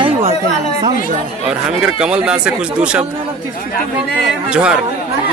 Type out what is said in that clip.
और हम इनकर कमल दास से कुछ दो शब्द। जोहार।